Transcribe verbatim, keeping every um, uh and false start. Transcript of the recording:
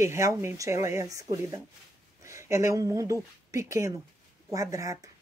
Realmente ela é a escuridão. Ela é um mundo pequeno, quadrado.